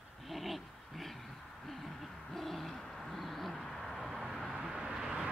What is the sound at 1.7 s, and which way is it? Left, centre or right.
Owl, centre.